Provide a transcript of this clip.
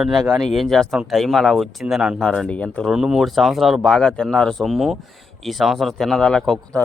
కానీ ఏం చేస్తాం, టైం అలా వచ్చిందని అంటున్నారండి. ఎంత 2-3 సంవత్సరాలు బాగా తిన్నారు సొమ్ము, ఈ సంవత్సరం తిన్నదలా కక్కుతారు.